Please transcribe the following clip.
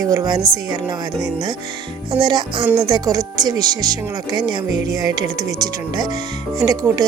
കുർബാന സ്വീകരണമായിരുന്നു ഇന്ന്. അന്നേരം അന്നത്തെ കുറച്ച് വിശേഷങ്ങളൊക്കെ ഞാൻ വീഡിയോ ആയിട്ട് എടുത്ത് വെച്ചിട്ടുണ്ട്. എന്റെ കൂട്ടുകാർ.